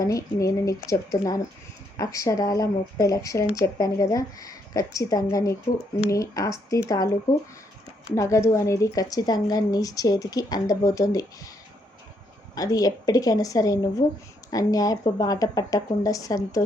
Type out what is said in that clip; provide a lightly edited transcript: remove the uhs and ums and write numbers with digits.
అని నేను నీకు చెప్తున్నాను. అక్షరాల 30 లక్షలని చెప్పాను కదా, ఖచ్చితంగా నీకు నీ ఆస్తి తాలూకు నగదు అనేది ఖచ్చితంగా నీ చేతికి అందబోతుంది. అది ఎప్పటికైనా సరే నువ్వు అన్యాయపు బాట పట్టకుండా.